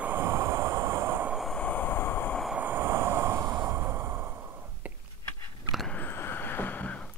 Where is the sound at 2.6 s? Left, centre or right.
Right.